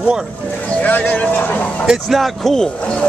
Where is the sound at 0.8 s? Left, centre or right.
Left.